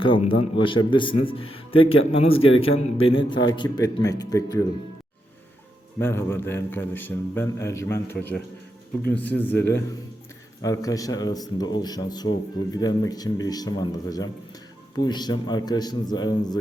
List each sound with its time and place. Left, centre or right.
0.0 s a man's voice: left
6.0 s speech: centre